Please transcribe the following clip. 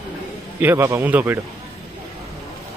એ બાપા, ઊંધો પડ્યો.